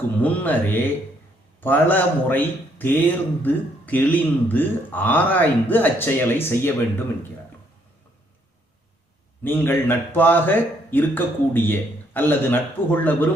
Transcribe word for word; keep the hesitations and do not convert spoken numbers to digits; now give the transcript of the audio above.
முன்னரே பல முறை தேர்ந்து தெளிந்து ஆராய்ந்து அச்செயலை செய்ய வேண்டும் என்கிறார். நீங்கள் நட்பாக இருக்கக்கூடிய அல்லது நட்பு கொள்ள விரும்பும்.